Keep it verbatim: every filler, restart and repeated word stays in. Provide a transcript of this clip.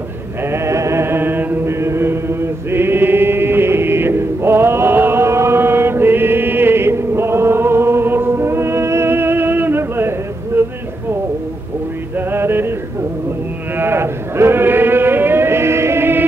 And to see for thee, closer left with his foe, for he died at his foe.